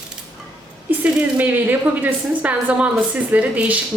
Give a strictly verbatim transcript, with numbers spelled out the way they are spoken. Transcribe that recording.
İstediğiniz meyveyle yapabilirsiniz. Ben zamanla sizlere değişik